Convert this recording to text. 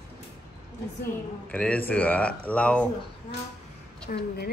Cái đấy là rửa, lau. Rửa, lau. Còn cái.